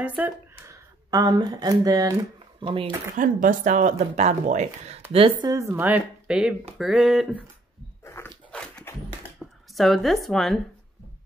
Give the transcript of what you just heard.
It. And then let me go ahead and bust out the bad boy. This is my favorite. So this one